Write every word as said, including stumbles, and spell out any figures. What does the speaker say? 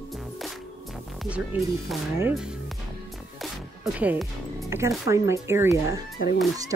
These are eighty-five. Okay, I gotta find my area that I wanna start.